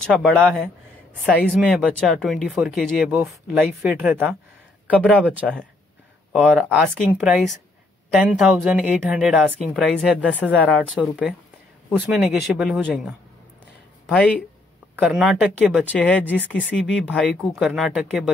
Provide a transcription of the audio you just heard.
अच्छा बड़ा है, साइज में है बच्चा, 24 kg above live weight रहता, कबरा बच्चा है। और asking price 10,800 asking price है, 10,800 रुपये, उसमें नेगोशिएबल हो जाएगा। भाई कर्नाटक के बच्चे हैं, जिस किसी भी भाई को कर्नाटक के।